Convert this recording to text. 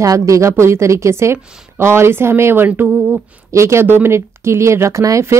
झाग देगा पूरी तरीके से। और इसे हमें 1 या 2 मिनट के लिए रखना है। फिर।